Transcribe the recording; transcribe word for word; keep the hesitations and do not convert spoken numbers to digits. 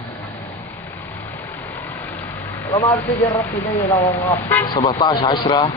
والله ما بتجي الرب ايدي لا والله. سبعة عشر عشرة.